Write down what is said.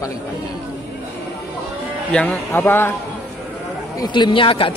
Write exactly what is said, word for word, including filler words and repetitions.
Paling banyak. Yang apa, iklimnya agak.